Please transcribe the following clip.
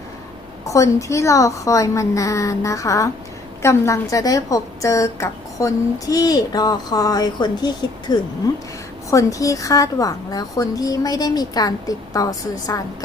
คนที่รอคอยมานานนะคะกำลังจะได้พบเจอกับคนที่รอคอย คนที่คิดถึง คนที่คาดหวังและคนที่ไม่ได้มีการติดต่อสื่อสาร